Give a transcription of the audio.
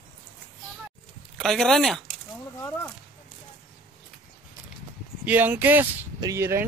क्या कर रहा है? ये अंकेश और ये।